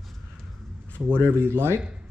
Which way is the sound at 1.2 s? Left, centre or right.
Right.